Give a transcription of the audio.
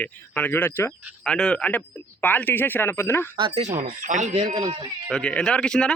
మనకి చూడొచ్చు. అండ్ అంటే పాలు తీసేసి రాను పొద్దున? తీసాం, పాలు దేనికైనా. ఓకే, ఎంతవరకు ఇచ్చిందన్నా?